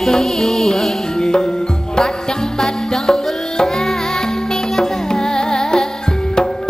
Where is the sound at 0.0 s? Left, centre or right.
Centre.